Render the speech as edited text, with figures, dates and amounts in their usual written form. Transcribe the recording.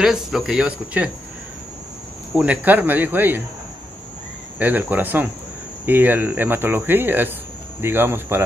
Lo que yo escuché. UNECAR, me dijo ella, es del corazón. Y el hematología es, digamos, para